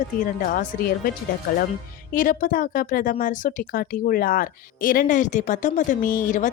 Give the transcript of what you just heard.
2 ஆசிரியர் வெற்றிடங்களும் இருப்பதாக பிரதமர் சுட்டிக்காட்டியுள்ளார். 2019 மே.